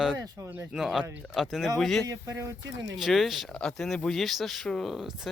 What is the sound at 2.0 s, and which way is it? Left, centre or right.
Speech, right.